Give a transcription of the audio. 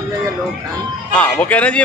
लोग हैं। हाँ, वो कह रहे हैं जी।